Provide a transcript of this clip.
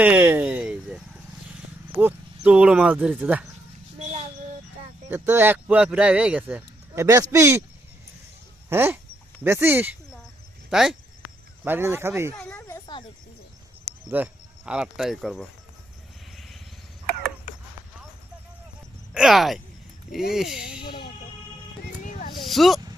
এই যে কত বড় মাছ ধরেছে দা, এ তো এক পোয়া প্রায় হয়ে গেছে। এ বেচবি? হ্যাঁ বেচিস? তাই বাড়ি নিয়ে খাবি? দে আর একটাই করবো। আয় ইস সু।